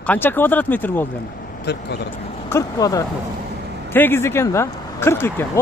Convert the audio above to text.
Канча квадрат метр болду эми? 40 квадрат метр. 40 квадрат метр. Тегиз экен да, 40 экен.